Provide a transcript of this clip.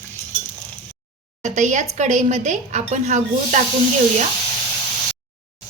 आता याच कढईमध्ये आपण हा गूळ टाकून घेऊया.